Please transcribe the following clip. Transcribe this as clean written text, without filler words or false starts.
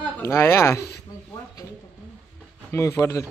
Ah, ya. Muy fuerte. Muy fuerte.